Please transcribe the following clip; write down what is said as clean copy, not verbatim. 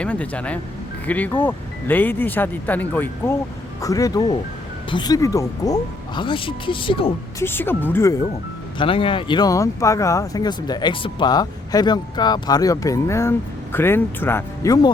내면 되잖아요. 그리고 레이디 샷 있다는 거 있고, 그래도 부스비도 없고 아가씨 TC가 무료예요. 다낭에 이런 바가 생겼습니다. 엑스바, 해변가 바로 옆에 있는 그랜투란. 이건 뭐.